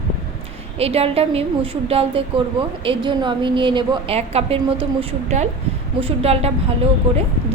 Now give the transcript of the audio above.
এই ডালটা আমি মুসুর ডাল দিয়ে করব। এর জন্য আমি নিয়ে নেব 1 কাপের মতো মুসুর ডাল। মুসুর ডালটা ভালো করে